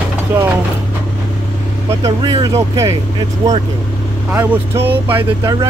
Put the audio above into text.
So, but the rear is okay. It's working. I was told by the